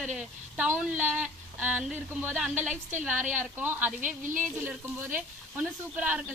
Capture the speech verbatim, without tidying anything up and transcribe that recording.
ஒரு டவுனில் வந்து இருக்கும்போது அந்த லைஃப் ஸ்டைல் வேறையா இருக்கும். அதுவே வில்லேஜில் இருக்கும்போது ஒன்றும் சூப்பராக இருக்கும்.